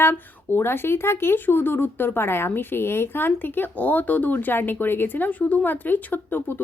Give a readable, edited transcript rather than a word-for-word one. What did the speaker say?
ওরা সেই থাকে সুদূর উত্তরপাড়ায়, আমি সেই এখান থেকে অত দূর জার্নি করে গেছিলাম শুধুমাত্র এই ছোট্ট পুতুল।